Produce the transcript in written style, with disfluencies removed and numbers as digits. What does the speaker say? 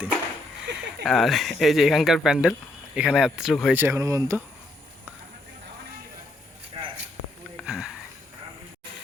আর এই যে এখানকার প্যান্ডেল, এখানে এতটুকু হয়েছে এখনো পর্যন্ত। হ্যাঁ।